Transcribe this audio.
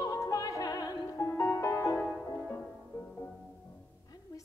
My hand. And